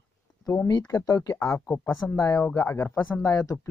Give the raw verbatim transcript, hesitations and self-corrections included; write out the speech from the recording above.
तो उम्मीद करता हूँ कि आपको पसंद आया होगा। अगर पसंद आया तो।